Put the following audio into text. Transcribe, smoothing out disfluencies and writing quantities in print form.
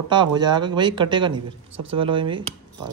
हो जाएगा कि भाई कटेगा नहीं। फिर सबसे पहले भाई।